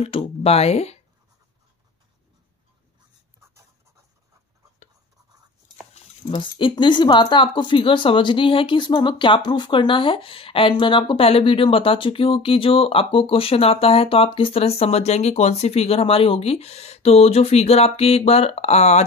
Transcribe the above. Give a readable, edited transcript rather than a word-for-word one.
2 by, बस इतनी सी बात है। आपको फिगर समझनी है कि इसमें हमें क्या प्रूफ करना है। एंड मैंने आपको पहले वीडियो में बता चुकी हूँ कि जो आपको क्वेश्चन आता है तो आप किस तरह से समझ जाएंगे कौन सी फिगर हमारी होगी। तो जो फिगर आपकी एक बार आ